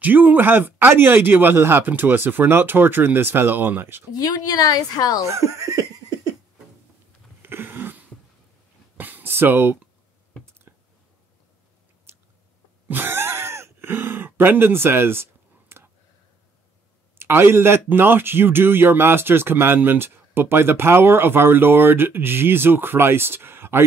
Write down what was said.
Do you have any idea what will happen to us if we're not torturing this fella all night? Unionize hell. So, Brendan says, I let not you do your master's commandment, but by the power of our Lord Jesus Christ, I